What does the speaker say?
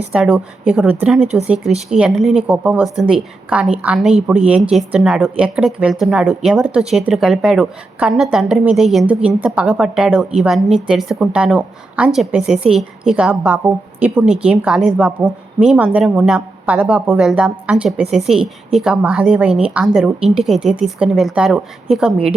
ఇస్తాడు. ఇక రుద్రాన్ని చూసి క్రిష్కి ఎనలేని కోపం వస్తుంది. కానీ అన్న ఇప్పుడు ఏం చేస్తున్నాడు, ఎక్కడికి వెళ్తున్నాడు, ఎవరితో చేతులు కలిపాడు, కన్న తండ్రి మీద ఎందుకు ఇంత పగపట్టాడో ఇవన్నీ తెలుసుకుంటాను అని చెప్పేసేసి ఇక బాపు ఇప్పుడు నీకేం కాలేదు బాపు, మేమందరం ఉన్నాం, పదబాపు వెళ్దాం అని చెప్పేసేసి ఇక మహదేవయ్యని అందరూ ఇంటికైతే తీసుకుని వెళ్తారు. ఇక మీడియా.